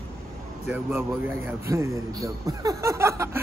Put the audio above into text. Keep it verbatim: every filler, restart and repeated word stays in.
Said, motherfucker, I got plenty of dope.